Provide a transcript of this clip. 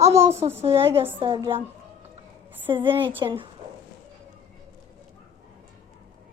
Ama olsun, size göstereceğim. Sizin için.